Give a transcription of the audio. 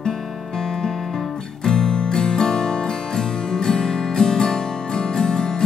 (no speech)